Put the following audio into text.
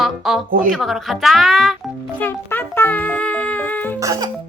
고기. 고기 먹으러 가자. 빠빠.